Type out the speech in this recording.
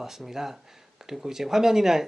같습니다. 그리고 이제 화면이나